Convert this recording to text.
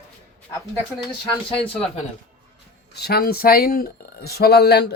আপনি দেখছেন এই যে Sunshine solar panel, Sunshine solar land.